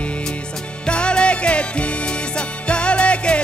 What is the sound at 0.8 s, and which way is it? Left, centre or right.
Music, left.